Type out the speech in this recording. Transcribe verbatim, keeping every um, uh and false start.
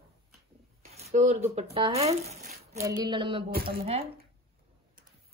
Pure दुपट्टा है, या linen में बॉटम है।